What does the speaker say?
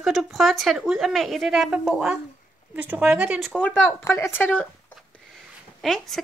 Kan du prøve at tage det ud, Amalie, det der er på bordet? Hvis du rykker din skolebog, prøv lige at tage det ud. Ikke? Så.